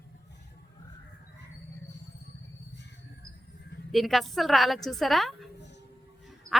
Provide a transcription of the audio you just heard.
దీనికి అస్సలు రాలేదు చూసారా.